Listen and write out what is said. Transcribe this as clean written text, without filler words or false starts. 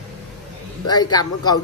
Đây cầm nó còn.